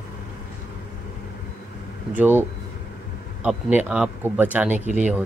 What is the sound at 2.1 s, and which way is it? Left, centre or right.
Speech, centre.